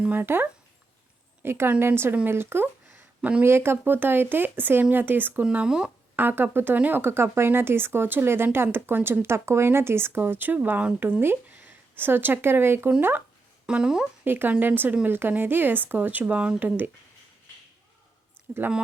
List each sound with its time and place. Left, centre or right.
0.2 s a woman's voice: right
3.2 s speech: centre
3.4 s speech: right; by 5.9 s centre
6.1 s speech: right
13.7 s speech: centre
14.3 s speech: right
18.5 s speech: centre